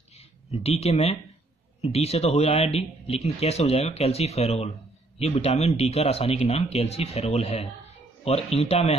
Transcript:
D के में D से तो हो रहा है डी, लेकिन कैसे हो जाएगा? कैल्सीफेरोल। ये विटामिन डी का रासायनिक नाम कैल्सीफेरोल है। और ईंटा में।